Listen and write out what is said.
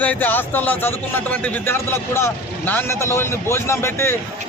ఏదైతే హాస్టల్లో చదువుకున్నటువంటి విద్యార్థులకు కూడా నాణ్యతలో భోజనం పెట్టి.